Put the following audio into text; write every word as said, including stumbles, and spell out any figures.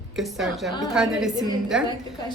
Göstereceğim. Bir tane Aa, evet, evet, resimden. Özellikle.